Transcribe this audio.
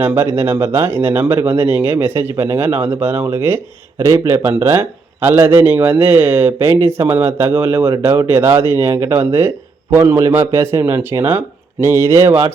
Number இந்த number தான். இந்த நம்பருக்கு வந்து நீங்கள் மெசேஜ் பண்ணுங்கள். நான் வந்து பார்த்தீங்கன்னா உங்களுக்கு ரீப்ளை பண்ணுறேன். அல்லது நீங்கள் வந்து பெயிண்டிங் சம்மந்தமான தகவல் ஒரு டவுட் ஏதாவது என்கிட்ட வந்து ஃபோன் மூலிமா பேசணும்னு நினச்சிங்கன்னா நீங்கள் இதே.